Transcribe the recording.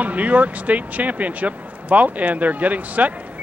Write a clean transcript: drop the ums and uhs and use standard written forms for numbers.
New York State Championship bout, and they're getting set.